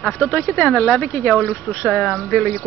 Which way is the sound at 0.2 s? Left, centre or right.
Left.